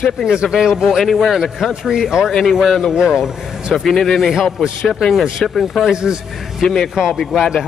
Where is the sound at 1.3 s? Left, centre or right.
Centre.